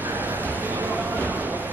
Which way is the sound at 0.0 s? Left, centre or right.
Right.